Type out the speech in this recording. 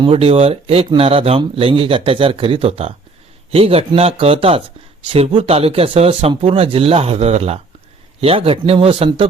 चिमुरडीवर एक नराधम लैंगिक अत्याचार करीत होता. ही घटना कळताच शिरपूर तालुक्यासह संपूर्ण जिल्हा हादरला. या घटनेमुळे संतप्त.